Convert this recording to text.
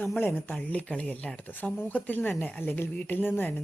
നമ്മളെ അങ്ങ് തള്ളിക്കളയും എല്ലായിടത്തും. സമൂഹത്തിൽ നിന്ന് തന്നെ അല്ലെങ്കിൽ വീട്ടിൽ നിന്ന് തന്നെ.